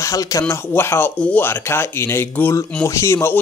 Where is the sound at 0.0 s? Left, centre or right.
Left.